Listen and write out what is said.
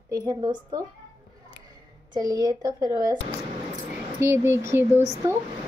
हैं दोस्तों। चलिए तो फिर बस ये देखिए दोस्तों।